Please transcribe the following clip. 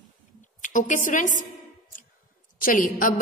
Okay students, चलिए अब।